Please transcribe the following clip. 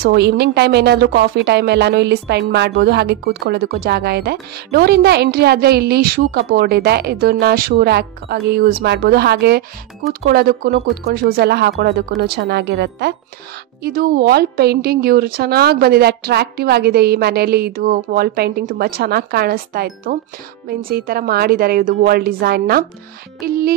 So evening time ಏನಾದರೂ coffee time ಎಲ್ಲಾನು ಇಲ್ಲಿ ಸ್ಪೆಂಡ್ ಮಾಡ್ಬೋದು. ಹಾಗೆ ಕೂತ್ಕೊಳ್ಳೋದಕ್ಕೂ ಜಾಗ ಇದೆ. ಡೋರಿಂದ ಎಂಟ್ರಿ ಆದರೆ ಇಲ್ಲಿ ಶೂ ಕಪೋರ್ಡ್ ಇದೆ. ಇದನ್ನ ಶೂ ರ್ಯಾಕ್ ಆಗಿ ಯೂಸ್ ಮಾಡ್ಬೋದು. ಹಾಗೆ ಕೂತ್ಕೊಳ್ಳೋದಕ್ಕೂ ಕೂತ್ಕೊಂಡು ಶೂಸ್ ಎಲ್ಲ ಹಾಕೊಳ್ಳೋದಕ್ಕೂ ಚೆನ್ನಾಗಿರುತ್ತೆ. ಇದು ವಾಲ್ ಪೇಂಟಿಂಗ್ ಇವರು ಚೆನ್ನಾಗಿ ಬಂದಿದೆ, ಅಟ್ರಾಕ್ಟಿವ್ ಆಗಿದೆ ಈ ಮನೆಯಲ್ಲಿ. ಇದು ವಾಲ್ ಪೇಂಟಿಂಗ್ ತುಂಬ ಚೆನ್ನಾಗಿ ಕಾಣಿಸ್ತಾ ಇತ್ತು. ಮೀನ್ಸ್ ಈ ಥರ ಮಾಡಿದ್ದಾರೆ ಇದು ವಾಲ್ ಡಿಸೈನ್ನ. ಇಲ್ಲಿ.